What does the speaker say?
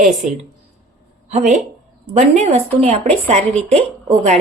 Acid. હવે બંને વસ્તુને આપણે સારી રીતે ઓગાળી.